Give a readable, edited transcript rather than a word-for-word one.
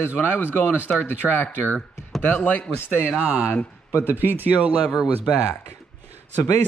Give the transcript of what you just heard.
Is when I was going to start the tractor, that light was staying on, but the PTO lever was back. So basically,